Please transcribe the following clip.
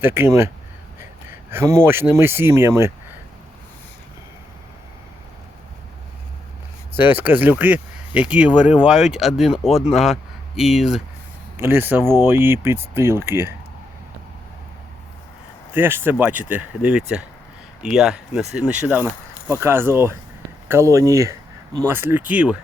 Такими мощними сім'ями. Це ось козлюки, які виривають один одного із лісової підстилки. Теж це бачите, дивіться, я нещодавно показував колонії маслюків.